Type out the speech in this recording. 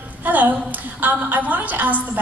Hello. I wanted to ask the